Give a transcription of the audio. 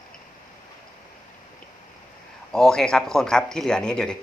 โอเคครับทุกคนครับที่เหลือนี้เดี๋ยวจะ